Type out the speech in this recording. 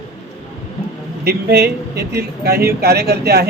डिंभे येथील काही कार्यकर्ते आहेत.